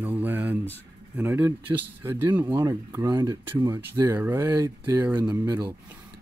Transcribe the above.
The lens, and I didn't want to grind it too much there, right there in the middle.